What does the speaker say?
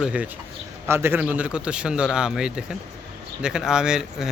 হয়েছে। আর দেখেন বন্ধুরা কত সুন্দর আম, এই দেখেন, দেখেন আমের।